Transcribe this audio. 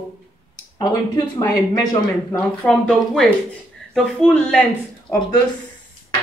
I will impute my measurement now from the waist. The full length of this.